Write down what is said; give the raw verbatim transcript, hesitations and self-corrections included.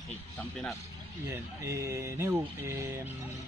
Sí, campeonato. Bien, eh, Neu, eh,